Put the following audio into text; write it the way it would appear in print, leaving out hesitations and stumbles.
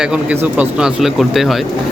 এখন কিছু প্রশ্ন আসলে করতে হয়।